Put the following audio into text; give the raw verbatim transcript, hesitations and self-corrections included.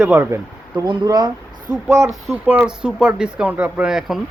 পারবেন। তো বন্ধুরা, super super super discount আপনারা এখন।